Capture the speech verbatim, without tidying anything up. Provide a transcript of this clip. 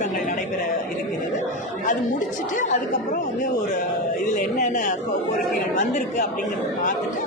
நடைபெற இருக்கிறது. அது முடிச்சுட்டு அதுக்கப்புறம் வந்து ஒரு இதில் என்னென்ன கோரிக்கைகள் வந்திருக்கு அப்படிங்கிறத பார்த்துட்டு.